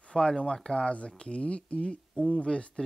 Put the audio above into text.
Falha uma casa aqui e 1 vezes 3.